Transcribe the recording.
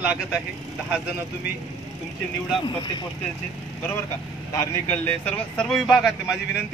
लागत आहे. 10 जण तुम्ही तुमचे निवडा प्रत्येक हॉस्टेलचे, बरोबर का? धारणीकडले सर्व सर्व विभागातले माझी विनंती.